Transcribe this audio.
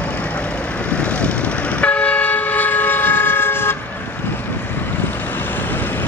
(no speech)